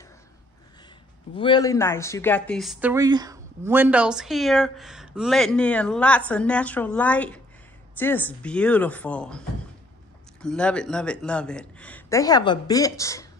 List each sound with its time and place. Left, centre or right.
1.3 s speech: centre
10.4 s speech: centre